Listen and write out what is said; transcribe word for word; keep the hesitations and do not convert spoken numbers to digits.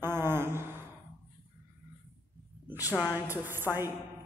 Um, trying to fight.